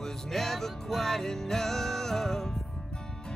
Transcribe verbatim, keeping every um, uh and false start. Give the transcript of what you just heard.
Was never quite enough.